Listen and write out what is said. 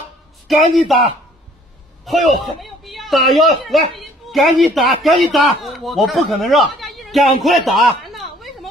赶紧打！还有，打药来，赶紧打，赶紧打！我不可能让，赶快打！为什么？